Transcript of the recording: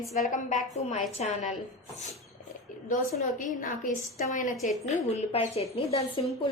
Welcome back to my channel. దోశలోకి నాకు ఇష్టమైన చట్నీ ఉల్లిపాయ చట్నీ. దాని సింపుల్.